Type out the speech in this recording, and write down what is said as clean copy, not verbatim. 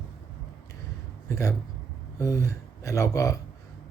นะครับ แต่เราก็